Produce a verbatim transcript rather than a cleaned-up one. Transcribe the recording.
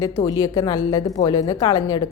തൊലിയൊക്കെ നല്ലതുപോലെ ഒന്ന് കളഞ്ഞെടുക്കാം.